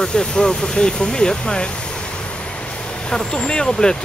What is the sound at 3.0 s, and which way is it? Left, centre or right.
Speech, left.